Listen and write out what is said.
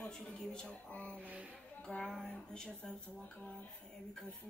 I want you to give it your all, like grind, push yourself to walk around to every customer.